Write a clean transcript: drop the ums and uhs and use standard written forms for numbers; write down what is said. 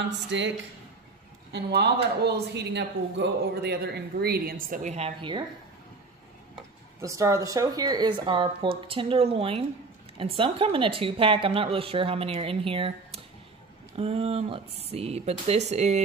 Nonstick. And while that oil is heating up, we'll go over the other ingredients that we have here. The star of the show here is our pork tenderloin. And some come in a 2-pack. I'm not really sure how many are in here. Let's see. But this